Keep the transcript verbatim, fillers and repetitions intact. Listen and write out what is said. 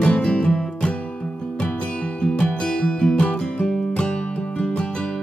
(no speech)